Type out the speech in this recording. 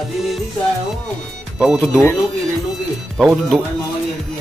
शादी नहीं थी, क्या है वो? पर वो तो दो रेनू की। पर वो तो दो। हमारे मामा की लड़की।